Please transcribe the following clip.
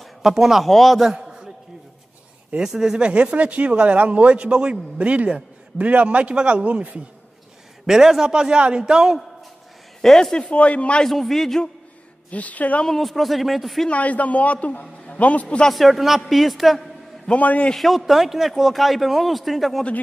Pra pôr na roda. Refletível. Esse adesivo é refletível, galera. À noite o bagulho brilha. Brilha mais que vagalume, filho. Beleza, rapaziada? Então, esse foi mais um vídeo. Chegamos nos procedimentos finais da moto. Vamos pros acertos na pista. Vamos ali encher o tanque, né? Colocar aí pelo menos uns 30 conto de